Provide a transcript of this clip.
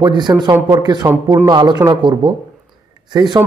Composition সম্পর্কে সম্পূর্ণ আলোচনা করব। সেই।